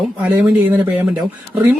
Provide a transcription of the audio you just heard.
Alignment ചെയ്യുന്നതിന് payment ആവും. റിം.